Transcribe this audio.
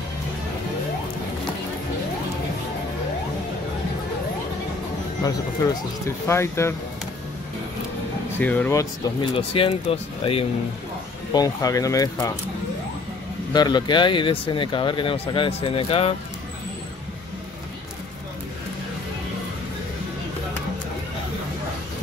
Mario Super vs Street Fighter. Cyberbots 2200. Hay un ponja que no me deja ver lo que hay. De SNK, a ver qué tenemos acá de SNK.